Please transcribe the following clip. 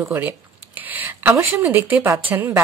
করি। আমার সামনে দেখতেই পাচ্ছেন।